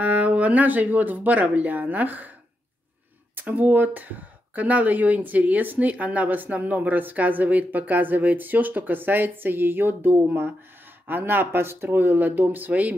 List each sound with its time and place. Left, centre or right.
0.0 s speech: right
3.3 s speech: right